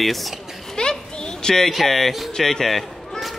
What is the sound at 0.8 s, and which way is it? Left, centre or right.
Children playing, centre.